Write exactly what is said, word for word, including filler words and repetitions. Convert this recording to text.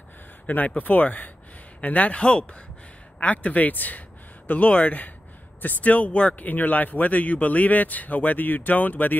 the night before. And that hope activates the Lord to still work in your life, whether you believe it or whether you don't, whether you